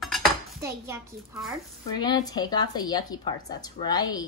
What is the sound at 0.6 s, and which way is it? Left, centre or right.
Speech, centre.